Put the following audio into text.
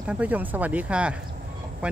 ท่านผู้ชมสวัสดีค่ะ วัน